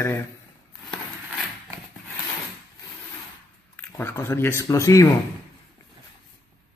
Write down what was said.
Qualcosa di esplosivo.